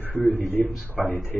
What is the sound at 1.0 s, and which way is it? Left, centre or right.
Speech, right.